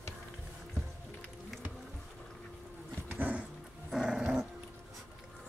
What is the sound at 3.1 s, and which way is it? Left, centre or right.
Dog, right.